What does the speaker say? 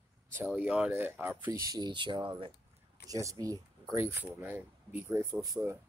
Tell y'all that I appreciate y'all and just be grateful, man. Be grateful for